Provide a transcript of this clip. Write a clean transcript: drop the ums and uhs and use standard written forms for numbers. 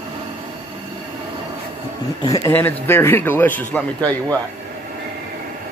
And it's very delicious, let me tell you what.